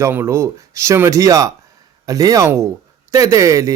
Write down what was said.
ကြောင့်မလို့ရှင်မထီးကအလင်းရောင်ကိုတဲ့တဲ့လေး။